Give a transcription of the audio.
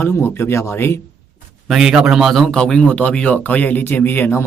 လုံးကိုပြောပြပါတယ်။မန်ငယ်ကပထမဆုံးဂေါက်ကွင်းကိုသွားပြီးတော့ဂေါက်ရိုက်လေ့ကျင့်ပြီးတဲ့နောက်